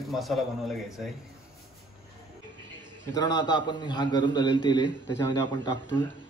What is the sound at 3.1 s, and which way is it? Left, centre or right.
A man's voice, centre.